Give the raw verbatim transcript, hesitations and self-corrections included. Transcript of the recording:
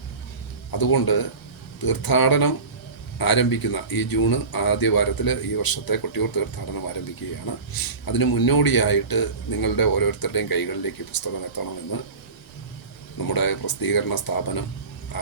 അതുകൊണ്ട് തീർത്ഥാടനം ആരംഭിക്കുന്ന ഈ ജൂൺ ആദ്യ വാരത്തിൽ ഈ വർഷത്തെ കൊട്ടിയൂർ തീർത്ഥാടനം ആരംഭിക്കുകയാണ്. അതിന് മുന്നോടിയായിട്ട് നിങ്ങളുടെ ഓരോരുത്തരുടെയും കൈകളിലേക്ക് പുസ്തകം എത്തണമെന്ന് നമ്മുടെ പ്രസിദ്ധീകരണ സ്ഥാപനം.